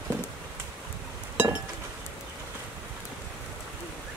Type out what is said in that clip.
(no speech)